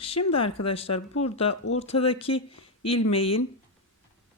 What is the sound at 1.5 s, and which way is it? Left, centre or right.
Speech, left.